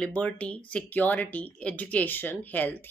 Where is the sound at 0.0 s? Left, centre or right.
Left.